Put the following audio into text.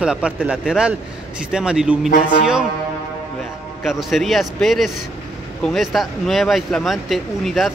La parte lateral, sistema de iluminación, vea, Carrocerías Pérez con esta nueva y flamante unidad.